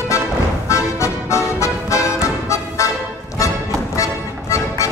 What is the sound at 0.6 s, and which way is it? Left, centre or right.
Music, left.